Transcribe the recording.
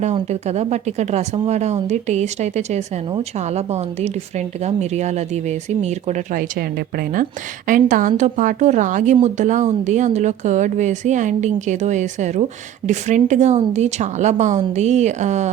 ఉంటుంది కదా, బట్ ఇక్కడ రసం వడ ఉంది. టేస్ట్ అయితే చేశాను, చాలా బాగుంది. డిఫరెంట్గా మిరియాలు అది వేసి, మీరు కూడా ట్రై చేయండి ఎప్పుడైనా. అండ్ దాంతోపాటు రాగి ముద్దలా ఉంది, అందులో కర్డ్ వేసి అండ్ ఇంకేదో వేసారు. డిఫరెంట్గా ఉంది, చాలా బాగుంది.